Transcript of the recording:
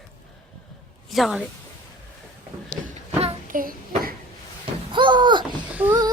이상하네. 호.